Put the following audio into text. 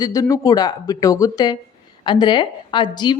ಕೂಡ ಬಿಟ್ಟೋಗುತ್ತೆ. ಅಂದರೆ ಆ ಜೀವ.